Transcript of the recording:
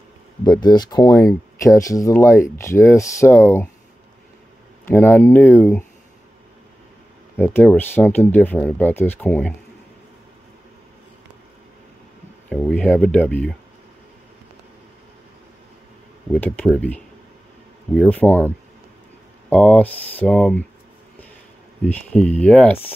But this coin catches the light just so. And I knew that there was something different about this coin. And we have a W with a privy. Weir Farm. Awesome. Yes.